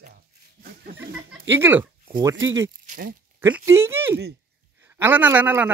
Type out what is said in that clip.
Iki lho, gede iki. Gede iki. Alon alon alon.